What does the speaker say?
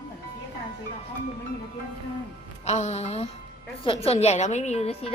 เหมือนที่อาจารย์ซื้อเราห้องมุมไม่มีพื้นที่ด้านข้าง อ๋อ ส่วนใหญ่แล้วไม่มีพื้นที่